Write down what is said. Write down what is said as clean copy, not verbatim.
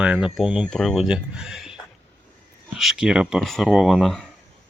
На повному приводі. Шкіра перфорована.